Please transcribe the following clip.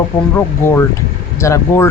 15 gold, যারা gold.